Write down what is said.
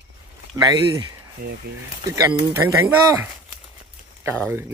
Đây. Cái cành thẳng thẳng đó. Trời.